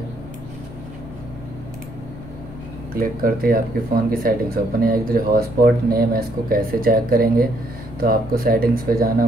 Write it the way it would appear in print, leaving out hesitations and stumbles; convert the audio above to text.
Click करते ही आपके phone की सेटिंग्स ओपन हो जाएगी। तो जो हॉटस्पॉट नेम है इसको कैसे चेक करेंगे, तो आपको सेटिंग्स पे जाना।